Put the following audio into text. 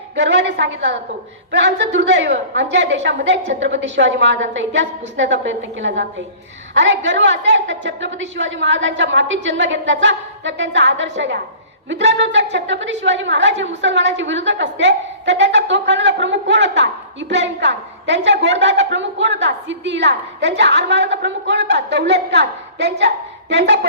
गर्वाने सांगितला जातो. पण आमचं दुर्दैव, आमच्या देशामध्ये छत्रपती शिवाजी महाराजांचा इतिहास पुसण्याचा प्रयत्न केला जात आहे. अरे, गर्व असेल तर छत्रपती शिवाजी महाराजांच्या मातीत जन्म घेतल्याचा तर त्यांचा आदर्श घ्या. मित्रांनो, जर छत्रपती शिवाजी महाराज हे मुसलमानांचे विरोधक असते तर त्यांचा तोफखान्याचा प्रमुख कोण होता? इब्राहिम खान. त्यांच्या घोडदळाचा प्रमुख कोण होता? सिद्धी इलान. त्यांच्या आरमाराचा प्रमुख कोण होता? दौलत खान. त्यांचा.